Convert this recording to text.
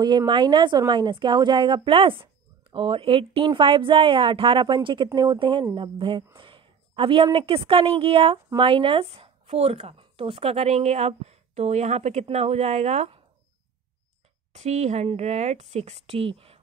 ये माइनस और माइनस क्या हो जाएगा, प्लस, और 18 5 या 18 पंचे कितने होते हैं, 90। अभी हमने किसका नहीं किया, -4 का, तो उसका करेंगे अब। तो यहाँ पे कितना हो जाएगा, 360।